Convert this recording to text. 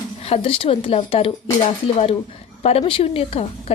అదృష్టవంతులు అవుతారు. ఈ రాశుల వారు పరమశివుని యొక్క